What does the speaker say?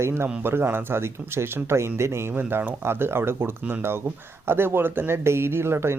Train number കാണാൻ സാധിക്കും. ശേഷം ട്രെയിനിന്റെ നെയിം എന്താണോ അത് അവിടെ കൊടുക്കുന്നുണ്ടാകും. അതേപോലെ തന്നെ ഡെയിലിയുള്ള ട്രെയിൻ.